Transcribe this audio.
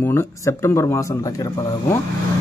September மாதம் நடக்க இருப்பதாகவும்.